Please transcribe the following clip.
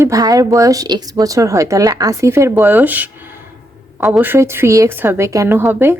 ভাইয়ের বয়স এক্স বছর হয়, তাহলে আসিফের বয়স অবশ্যই 3x হবে। কেন হবে?